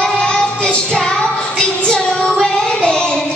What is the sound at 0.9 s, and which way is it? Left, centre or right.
Music, centre.